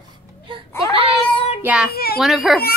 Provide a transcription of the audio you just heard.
Say hi. Yeah, one of her